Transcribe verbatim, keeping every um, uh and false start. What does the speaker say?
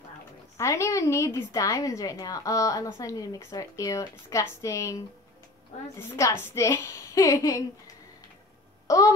Flowers. I don't even need these diamonds right now. Oh, unless I need to make sword. Ew, disgusting. Disgusting. Oh.